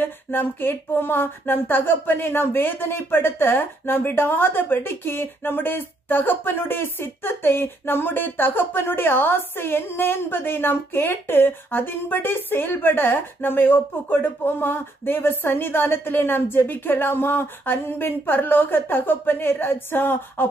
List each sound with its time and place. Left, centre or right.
0.0 s speech: left